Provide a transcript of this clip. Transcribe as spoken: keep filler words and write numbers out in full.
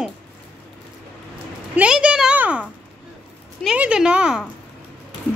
नहीं देना, नहीं देना।